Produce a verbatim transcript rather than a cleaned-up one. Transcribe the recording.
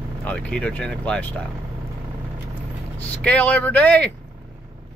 On the ketogenic lifestyle. Scale every day.